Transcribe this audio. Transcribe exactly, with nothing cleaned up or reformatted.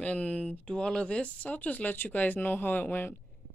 And do all of this. I'll just let you guys know how it went.